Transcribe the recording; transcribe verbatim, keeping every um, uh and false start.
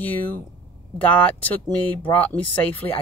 You, God took me, brought me safely. I